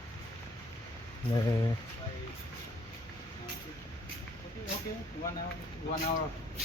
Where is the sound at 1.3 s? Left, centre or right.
Centre.